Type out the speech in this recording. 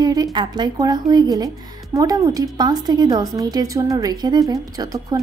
লেয়ারে অ্যাপ্লাই করা হয়ে গেলে মোটামুটি 5 থেকে 10 মিনিটের জন্য রেখে দেবে, যতক্ষণ।